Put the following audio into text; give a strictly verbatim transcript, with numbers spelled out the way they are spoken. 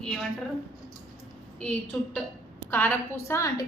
ఏమంటారు, ఈ చుట్ట కారపూస అంటే.